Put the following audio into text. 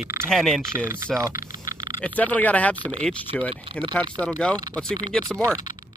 10 inches, so it's definitely got to have some age to it. In the pouch that'll go. Let's see if we can get some more.